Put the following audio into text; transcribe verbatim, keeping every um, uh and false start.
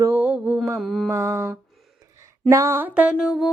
బ్రోవుమమ్మా. నా తనువు.